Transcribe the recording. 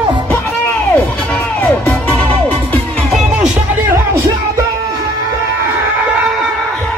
Parou! Vamos dar de rajada!